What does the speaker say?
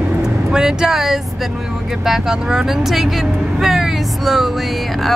When it does, then we will get back on the road and take it very slowly.